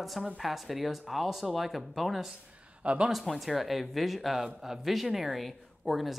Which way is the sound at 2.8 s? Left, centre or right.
Right.